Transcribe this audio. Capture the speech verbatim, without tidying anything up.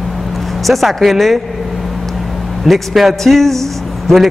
Se sa k rele l'expertise de.